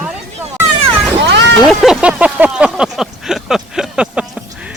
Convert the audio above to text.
오!